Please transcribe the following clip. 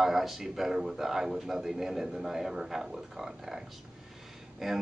I see better with the eye with nothing in it than I ever have with contacts. And